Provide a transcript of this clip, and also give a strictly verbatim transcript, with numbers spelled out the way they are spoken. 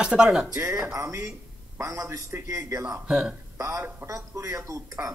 আসতে পারে না। যে আমি বাংলাদেশ থেকে গেলাম, হ্যাঁ। তার হঠাৎ করে এত উত্থান।